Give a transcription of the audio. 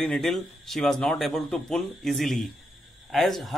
Needle she was not able to pull easily, as her.